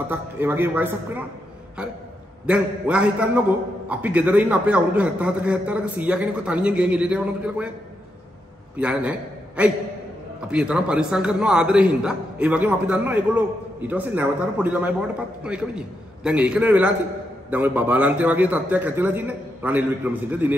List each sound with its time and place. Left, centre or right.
0.1 s a man's voice: centre
2.4 s a man's voice: centre
8.7 s a man's voice: centre